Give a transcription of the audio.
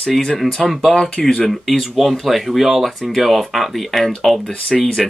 Season, and Tom Barkhuizen is one player who we are letting go of at the end of the season.